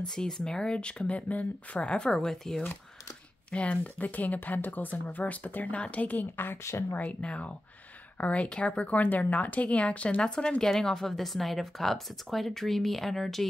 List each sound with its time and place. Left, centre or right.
0.1 s speech: centre
2.0 s speech: centre
3.5 s speech: left
7.0 s speech: left
8.9 s a woman's voice: left; by 13.5 s centre